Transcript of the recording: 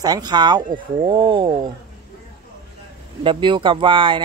แสงขาว โอ้โห W กับ Y.